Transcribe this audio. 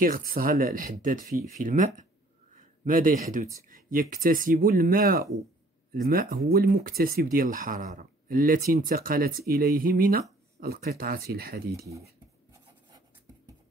كيغطسها الحداد في الماء، ماذا يحدث؟ يكتسب الماء، الماء هو المكتسب ديال الحرارة التي انتقلت إليه من القطعة الحديدية.